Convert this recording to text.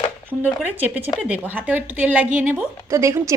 সুন্দর করে চেপে চেপে দেবো। হাতেও একটু তেল লাগিয়ে নেব। তো দেখুন।